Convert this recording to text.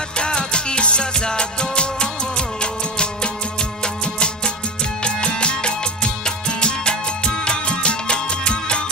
की सजा दो।